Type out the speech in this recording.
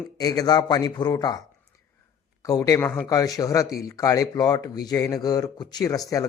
एकदा पाणीपुरवठा. कवठे महांकाळ शहरातील काळे प्लॉट, विजयनगर, कुच्ची रस्त्यालगत.